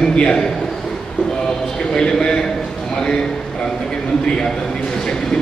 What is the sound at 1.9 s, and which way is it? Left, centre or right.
Speech, centre.